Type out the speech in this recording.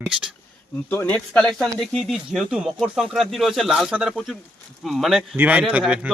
Next. তো next collection দেখিয়ে দিই, যেহেতু মকর সংক্রান্তি রয়েছে, লাল সাদার প্রচুর মানে ডিমান্ড থাকবে।